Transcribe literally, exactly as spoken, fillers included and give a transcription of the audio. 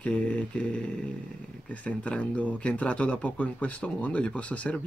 Che, che, che sta entrando, che è entrato da poco in questo mondo, gli possa servire.